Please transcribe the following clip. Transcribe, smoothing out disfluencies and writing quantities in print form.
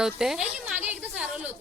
होते. मागे एकदा सारवलं.